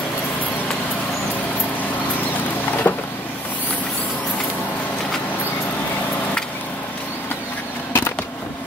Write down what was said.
(no speech)